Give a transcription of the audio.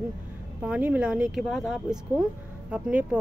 पानी मिलाने के बाद आप इसको अपने।